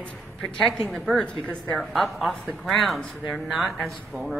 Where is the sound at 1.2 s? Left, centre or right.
Centre.